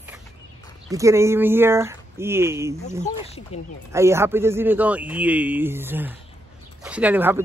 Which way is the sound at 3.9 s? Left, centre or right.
Centre.